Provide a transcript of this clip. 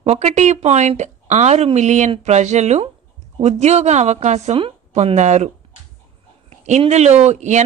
1.6 million ప్రజలు ఉద్యోగ అవకాశం పొందారు. ఇందులో.